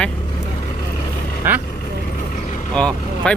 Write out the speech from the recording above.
ฮะ อ๋อไฟ